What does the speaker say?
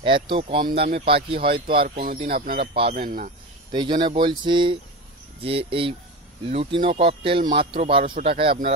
এত কম দামে পাখি হয়তো আর কোনোদিন আপনারা পাবেন না। তো এই জন্য বলছি যে এই লুটিনো ককটেল মাত্র 1200 টাকায় আপনারা।